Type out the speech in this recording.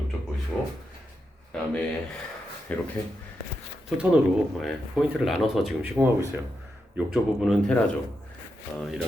욕조 보이시고, 그 다음에 이렇게 투톤으로 포인트를 나눠서 지금 시공하고 있어요. 욕조 부분은 테라조, 이런.